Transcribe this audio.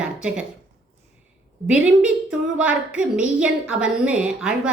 அர்ச்சகர். விரும்பி தொழுவார்க்கு மெய்யன் அவன்னு ஆழ்வார்.